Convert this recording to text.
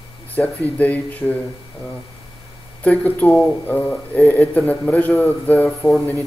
Всякакви идеи, че тъй като е Ethernet мрежа, therefore не ни